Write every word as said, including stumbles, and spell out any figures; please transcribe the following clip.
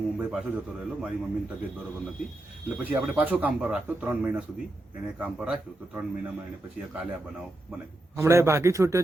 મુંબઈ પાછો જતો રહેલો, મારી મમ્મીની તબિયત બરોબર નથી, એટલે પછી આપણે પાછો કામ પર રાખ્યો. ત્રણ મહિના સુધી એને કામ પર રાખ્યો, તો ત્રણ મહિનામાં એને પછી આ કાલે આ બનાવ બનાવ્યો. હમણાં એ ભાગી છૂટ્યો.